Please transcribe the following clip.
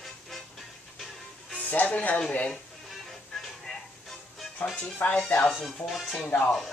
$725,014.